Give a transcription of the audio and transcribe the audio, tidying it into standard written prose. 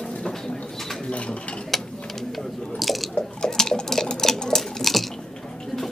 6, 11.